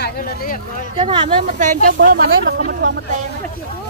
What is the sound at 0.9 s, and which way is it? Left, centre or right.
Speech, centre.